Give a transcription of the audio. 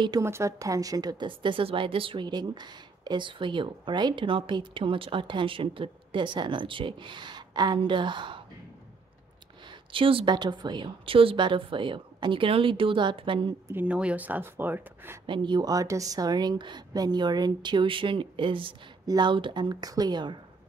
Too much attention to this. This is why this reading is for you, all right? Do not pay too much attention to this energy, and choose better for you. Choose better for you. And you can only do that when you know your self-worth, when you are discerning, when your intuition is loud and clear.